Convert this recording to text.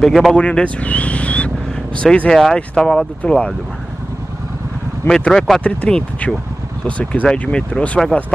Peguei um bagulhinho desse, R$ 6, tava lá do outro lado, mano. O metrô é 4,30, tio. Se você quiser ir de metrô, você vai gastar.